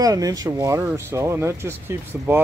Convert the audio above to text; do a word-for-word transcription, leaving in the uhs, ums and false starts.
About an inch of water or so, and that just keeps the bottom.